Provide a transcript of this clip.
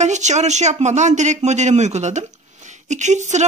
Ben hiç araşı yapmadan direkt modelimi uyguladım. 2-3 sıra.